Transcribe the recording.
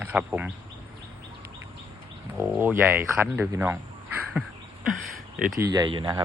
นะครับผม โอ้ใหญ่คันเด้อพี่น้อง เวทีใหญ่อยู่นะครับ